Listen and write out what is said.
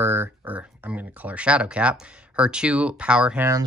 Or I'm going to call her Shadowcat, her two power hands.